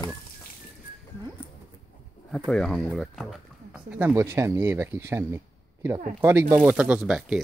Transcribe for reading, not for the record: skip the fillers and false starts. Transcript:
Hát olyan hangulat volt. Hát nem volt semmi évekig, semmi. Kirakott karikba voltak, az be, kész.